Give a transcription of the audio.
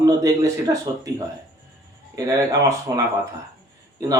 দেখলে সেটা সত্যি হয়, এটা আমার শোনা কথা। কিন্তু।